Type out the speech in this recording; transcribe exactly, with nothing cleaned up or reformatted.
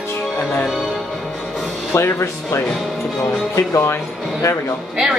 And then player versus player. Keep going. Keep going. There we go. There we